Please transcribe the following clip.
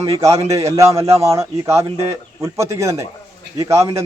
ഈ കാവിന്റെ എല്ലാമാണ്. ഈ കാവിന്റെ ഉൽപ്പത്തിക്ക് തന്നെ ഈ കാവിന്റെ.